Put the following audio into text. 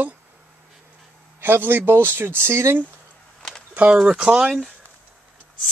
Heavily bolstered seating, power recline.